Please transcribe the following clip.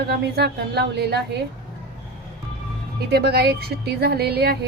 बघा, मी झाकण लावलेलं आहे. इथे बघा, एक शिट्टी झालेली आहे.